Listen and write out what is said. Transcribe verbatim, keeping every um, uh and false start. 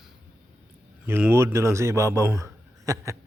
Yung wood na lang sa ibabaw.